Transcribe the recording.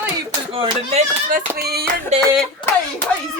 പുൽക്കൂടുണ്ട്, Christmas tree ഉണ്ട്. ഹൊയ് ഹൊയ്.